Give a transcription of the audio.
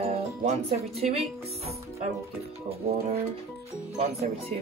Once every 2 weeks, I will give her water. Once every 2